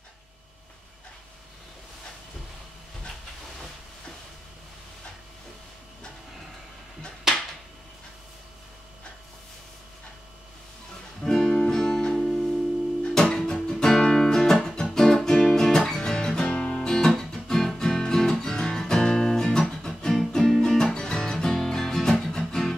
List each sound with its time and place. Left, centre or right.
11.2 s music: centre